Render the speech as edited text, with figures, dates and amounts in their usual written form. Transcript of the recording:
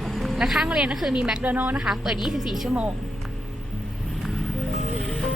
และข้างโรงเรียนก็คือมีแมคโดนัลล์นะคะ เปิด 24 ชั่วโมง